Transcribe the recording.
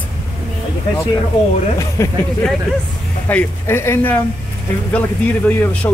Nee. Heb je geen zere oren? Kijk eens. Hey, en welke dieren wil je zo